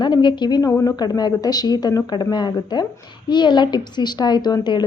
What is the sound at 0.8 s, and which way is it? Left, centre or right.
A woman's voice, left.